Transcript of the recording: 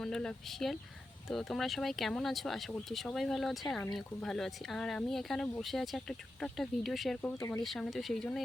Mondal official. তো তোমরা সবাই কেমন আছো? আশা করছি সবাই ভালো আছে, আর আমিও খুব ভালো আছি। আর আমি এখানে বসে আছি, একটা ছোট্ট একটা ভিডিও শেয়ার করবো তোমাদের সামনে, তো সেই জন্য।